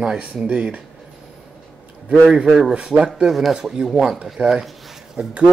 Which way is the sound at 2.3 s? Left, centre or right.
Centre.